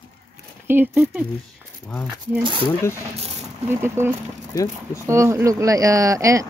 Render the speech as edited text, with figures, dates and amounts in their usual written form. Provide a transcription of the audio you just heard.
Yes. Wow. Yeah. You want this? Beautiful. Yeah. This Oh, look like